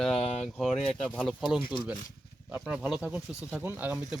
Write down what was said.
ঘরে একটা ভালো ফলন তুলবেন। আপনারা ভালো থাকুন, সুস্থ থাকুন। আগামীতে।